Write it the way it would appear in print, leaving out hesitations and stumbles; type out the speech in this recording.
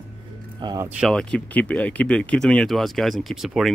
Inshallah, keep them in your du'as, guys, and keep supporting.